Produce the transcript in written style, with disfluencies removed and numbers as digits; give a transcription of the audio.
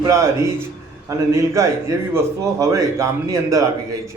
દીપડા, રીંછ અને નીલગાય જેવી વસ્તુઓ હવે ગામની અંદર આવી ગઈ છે.